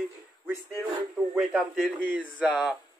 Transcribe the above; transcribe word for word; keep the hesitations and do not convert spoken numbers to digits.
We still have to wait until he's uh,